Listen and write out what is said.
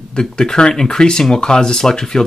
The current increasing will cause this electric field